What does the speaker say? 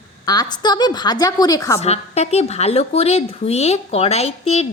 আজ তবে ভাজা করে খাবো। শাকটাকে ভালো করে ধুয়ে কড়াইতে।